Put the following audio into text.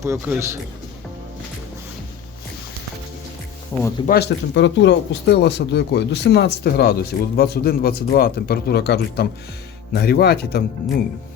Якоїсь. От, і бачите, температура опустилася до якої? До 17 градусів. От 21-22 температура, кажуть, там нагрівати, там, ну,